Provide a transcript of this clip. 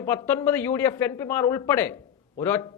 19 UDF MP-മാർ ഉൾപ്പെടെ ഒരൊറ്റ